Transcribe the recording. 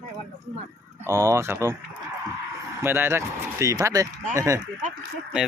ได้วันละอุ้ม อ๋อครับผม ไม่ได้สักสี่พัดเลย ได้สิพัด ใน